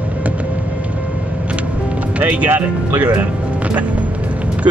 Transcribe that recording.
Hey, you got it. Look at that.